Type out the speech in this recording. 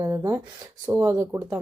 தான். ஸோ அதை கொடுத்தாங்க.